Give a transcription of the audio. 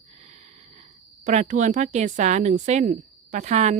ประทวนพระเกศาหนึ่งเส้น ประธาน